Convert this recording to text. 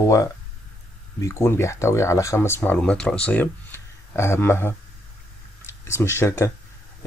هو بيكون بيحتوي على 5 معلومات رئيسية، أهمها اسم الشركة.